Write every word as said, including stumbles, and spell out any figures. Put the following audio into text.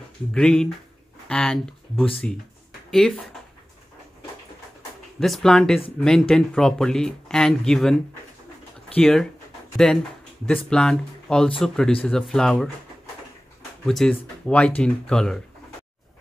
green and bushy. If this plant is maintained properly and given care, then this plant also produces a flower which is white in color.